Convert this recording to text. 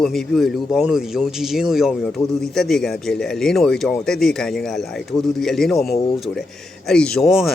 အမှီပြု၍လူပေါင်းတို့သည်ယုံကြည်ခြင်းသို့ရောက်ပြီးတော့ထိုသူသည်သက်သေခံဖြစ်လေအလင်းတော်၏အကြောင်းကိုသက်သေခံခြင်းငှာလာ၏ထိုသူသည်အလင်းတော်မဟုတ်ဆိုတဲ့အဲ့ဒီယောဟန်။